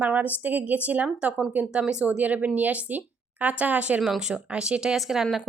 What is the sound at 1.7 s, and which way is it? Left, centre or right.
Speech, centre.